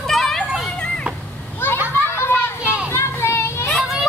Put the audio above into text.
It's bubbling.